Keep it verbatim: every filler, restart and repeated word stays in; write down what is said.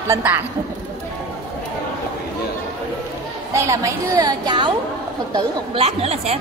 Lên tàn. Đây là mấy đứa cháu Phật tử, một lát nữa là sẽ.